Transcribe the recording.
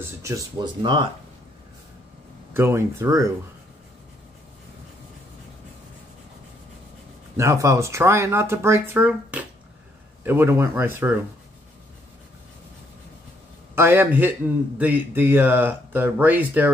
It just was not going through. Now, if I was trying not to break through, it would have went right through. I am hitting the raised area.